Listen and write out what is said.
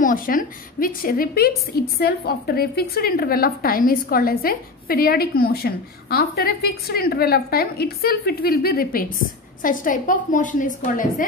Motion which repeats itself after a fixed interval of time is called as a periodic motion. After a fixed interval of time itself it will be repeats. Such type of motion is called as a